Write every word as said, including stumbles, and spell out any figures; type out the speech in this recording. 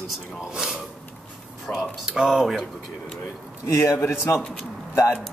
All the props are Oh, yeah. duplicated, right? Yeah, but it's not that.